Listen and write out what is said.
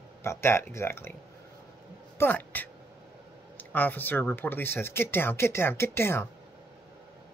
About that exactly. But officer reportedly says, "Get down, get down, get down."